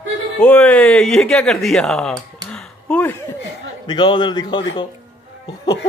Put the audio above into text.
ओए ये क्या कर दिया? ओए दिखाओ उधर, दिखाओ दिखाओ।